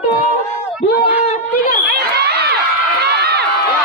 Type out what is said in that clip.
2, 3.